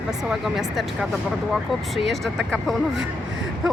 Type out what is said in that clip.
Wesołego miasteczka do Boardwalku przyjeżdża taka.